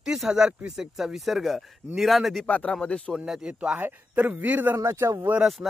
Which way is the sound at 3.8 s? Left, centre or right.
Right.